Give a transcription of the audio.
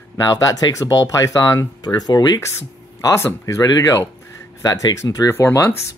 Now, if that takes a ball python 3 or 4 weeks, awesome, he's ready to go. If that takes him 3 or 4 months,